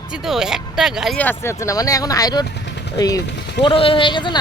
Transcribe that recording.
তো একটা গাড়িও আসতে যাচ্ছে না, মানে এখন হাই রোড ওই ফোর ওয়ে হয়ে গেছে না।